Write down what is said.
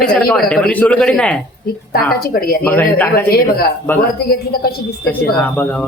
सारखं वाटतंय, पण ही सोलकढी नाही. ही ताकाची कढी आहे. बघा, ही ताकाची कढी. हे बघा, बघा. वरती घेतली तर कशी दिसते ती बघा. कशी हा बघा.